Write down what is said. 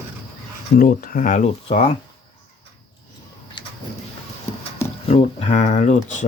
รูด 5 รูด 2 รูด 5 รูด